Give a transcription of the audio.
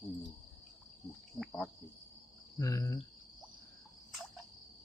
อยู่ มันปักอยู่